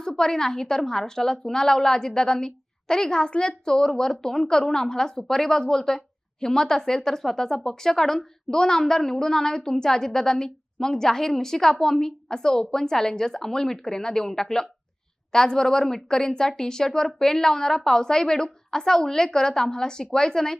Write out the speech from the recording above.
सुपारी नाही तर महाराष्ट्राला चुना लावला अजितदादांनी, तरी घासलेत चोर वर तोंड करून आम्हाला सुपारीबाज बोलतोय. हिंमत असेल तर स्वतःचा पक्ष काढून दोन आमदार निवडून आणावे तुमच्या अजितदादांनी, मग जाहीर मिशी कापू आम्ही, असं ओपन चॅलेंजेस अमोल मिटकरींना देऊन टाकलं. त्याचबरोबर मिटकरींचा टी शर्टवर पेन लावणारा पावसाळी बेडूक असा उल्लेख करत आम्हाला शिकवायचं नाही.